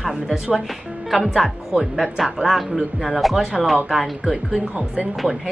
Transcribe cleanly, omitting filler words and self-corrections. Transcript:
ค่ะมันจะช่วยกำจัดขนแบบจากรากลึกนะแล้วก็ชะลอการเกิดขึ้นของเส้นขนให้